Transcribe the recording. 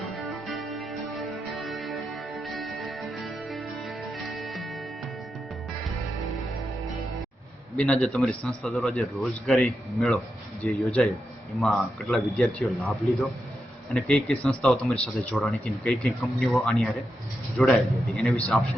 બેન, આજે તમારી સંસ્થા દ્વારા જે રોજગારી મેળો જે યોજાયો એમાં કેટલા વિદ્યાર્થીઓ લાભ લીધો અને કઈ કઈ સંસ્થાઓ તમારી સાથે જોડાણી હતી અને કઈ કઈ કંપનીઓ આની હારે જોડાયેલી હતી, એને વિશે આપશો?